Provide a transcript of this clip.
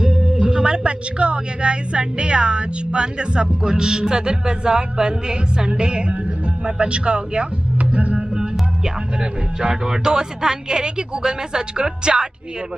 हमारा पचका हो गया गाइस, संडे आज बंद है सब कुछ, सदर बाजार बंद है, संडे है, हमारा पचका हो गया। क्या? अरे भाई चाट वाट। तो सिद्धांत कह रहे हैं कि गूगल में सर्च करो चाट नियर।